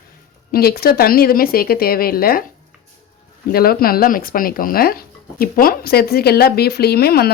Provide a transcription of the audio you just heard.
நீங்கள் எக்ஸ்ட்ரா தண்ணி எதுவுமே சேர்க்க தேவையில்லை. இந்த அளவுக்கு நல்லா மிக்ஸ் பண்ணிக்கோங்க. இப்போ சேர்த்துக்க எல்லா பீஃப்லேயுமே அந்த